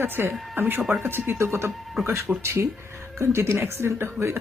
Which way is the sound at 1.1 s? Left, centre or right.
Right.